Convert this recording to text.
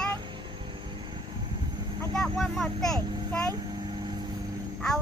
I got one more thing, okay? I